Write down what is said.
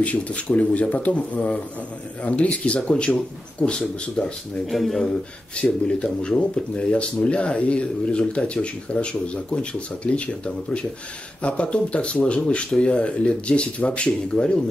Учил-то в школе вузе, а потом английский закончил курсы государственные, когда все были там уже опытные, я с нуля, и в результате очень хорошо закончил, с отличием там и прочее. А потом так сложилось, что я лет 10 вообще не говорил на